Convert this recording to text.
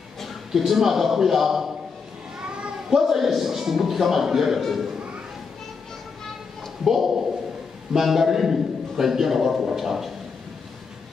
Kitima akakuya kwanza, ile sikumbuki kama alikuyaga tena. Bo magharibi tukaingia na watu wachache.